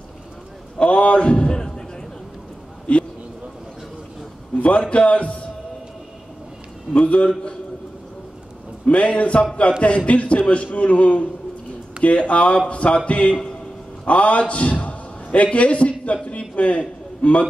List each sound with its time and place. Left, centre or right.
0.7 s a man's voice: left
2.9 s a sound: left
4.6 s a man's voice: left
6.9 s a man's voice: left
8.8 s a man's voice: left